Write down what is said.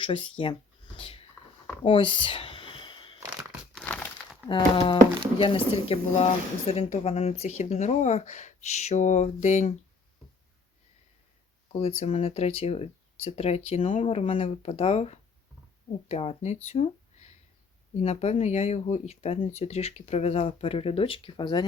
Щось є. Ось. Я настільки була зорієнтована на цих єдинорогах, що в день, коли це в мене третій номер, у мене випадав у п'ятницю. І, напевно, я його і в п'ятницю трішки пров'язала пару рядочків, а.